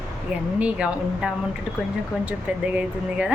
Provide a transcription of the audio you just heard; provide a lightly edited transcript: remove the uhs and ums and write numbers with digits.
ఇవన్నీ ఇక ఉంటామంటుంటే కొంచెం కొంచెం పెద్దగా అవుతుంది కదా.